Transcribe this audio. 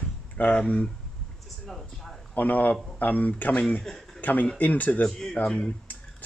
On our coming into the